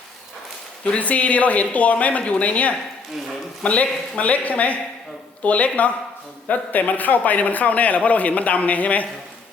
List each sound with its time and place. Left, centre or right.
0.9 s a man's voice: left